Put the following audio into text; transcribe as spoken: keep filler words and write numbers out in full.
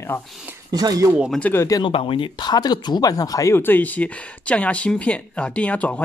啊。你像以我们这个电路板为例，它这个主板上还有这一些降压芯片啊、电压转换。